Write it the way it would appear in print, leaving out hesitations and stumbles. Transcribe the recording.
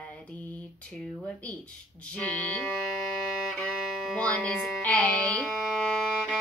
Ready, two of each. G, 1 is A.